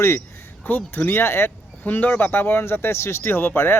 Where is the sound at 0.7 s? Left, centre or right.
Left.